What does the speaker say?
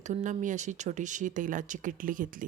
इथून ना मी अशी छोटीशी तेलाची किटली घेतली.